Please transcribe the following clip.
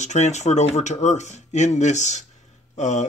Transferred over to Earth in this